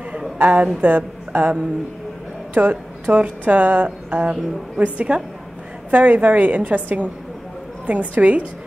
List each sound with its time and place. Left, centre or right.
0.4 s a woman's voice: right
2.7 s a woman's voice: right
5.9 s a woman's voice: right